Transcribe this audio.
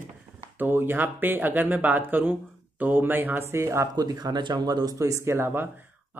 तो यहाँ पे अगर मैं बात करूँ तो मैं यहाँ से आपको दिखाना चाहूँगा दोस्तों। इसके अलावा।